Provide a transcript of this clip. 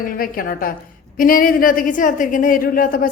വെക്കണം കേട്ടോ. പിന്നെ ഞാൻ ഇതിന്റെ അകത്തേക്ക് ചേർത്തിരിക്കുന്ന എരിവില്ലാത്ത.